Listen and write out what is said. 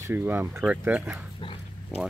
To correct that. Well,